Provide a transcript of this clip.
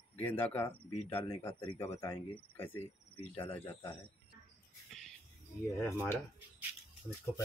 गेंदा का बीज डालने का तरीका बताएंगे, कैसे बीज डाला जाता है। ये है हमारा, हम इसको।